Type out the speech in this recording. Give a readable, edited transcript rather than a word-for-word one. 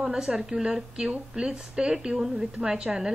On a circular queue. Please stay tuned with my channel.